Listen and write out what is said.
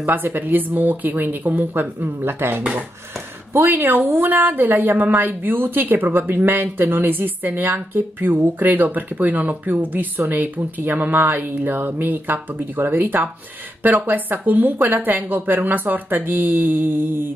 Base per gli smoky, quindi comunque la tengo. Poi ne ho una della Yamamay Beauty che probabilmente non esiste neanche più, credo, perché poi non ho più visto nei punti Yamamay il make up, vi dico la verità, però questa comunque la tengo per una sorta di